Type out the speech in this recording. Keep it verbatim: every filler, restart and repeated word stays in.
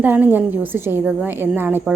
എന്താണ് ഞാൻ യൂസ് ചെയ്തത് എന്നാണ് ഇപ്പോൾ.